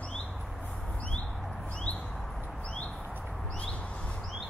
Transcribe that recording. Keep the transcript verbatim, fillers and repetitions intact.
(no speech)